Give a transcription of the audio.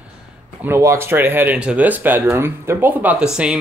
I'm gonna walk straight ahead into this bedroom. They're both about the same.